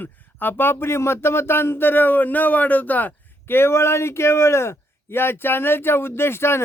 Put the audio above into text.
आपापली मतमतांतर न वाढवता केवळ आणि केवळ या चॅनलच्या उद्दिष्टानं.